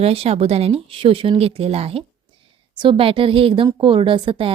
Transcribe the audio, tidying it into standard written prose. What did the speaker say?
साबुदाण्याने शोषून घेतलेलं आहे. सो बॅटर हे एकदम कोरडं असं तयार.